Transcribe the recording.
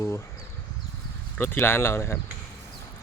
รถที่ร้านเรานะครับ